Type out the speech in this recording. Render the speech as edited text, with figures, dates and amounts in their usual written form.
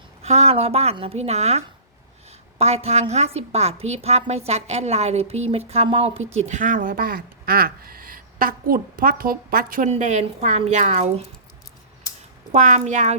500 บาทนะพี่นะ ปลายทาง 50 บาทพี่ภาพไม่ชัด add ไลน์เลยพี่เม็ดข้าวเม่าพิจิตร500 บาท อ่ะ ตะกรุดพ่อทบวัดชนแดนความยาว